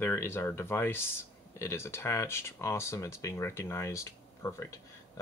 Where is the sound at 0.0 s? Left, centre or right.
Centre.